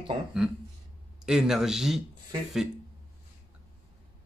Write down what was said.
Énergie Fée. Fée.